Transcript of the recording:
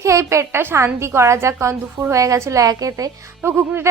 খেয়ে পেটটা শান্তি করা যাক, কারণ দুপুর হয়ে গেছিলো একেতে। তো ঘুগনিটা।